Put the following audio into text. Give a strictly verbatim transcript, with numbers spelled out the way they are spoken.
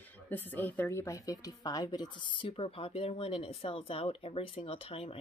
This is a thirty by fifty-five, but it's a super popular one and it sells out every single time.